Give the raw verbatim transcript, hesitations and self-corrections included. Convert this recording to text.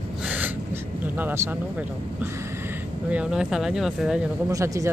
No es nada sano, pero mira, una vez al año no hace daño, no como salchicha.